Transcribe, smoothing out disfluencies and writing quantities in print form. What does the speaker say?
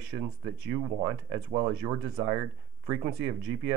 That you want, as well as your desired frequency of GPS.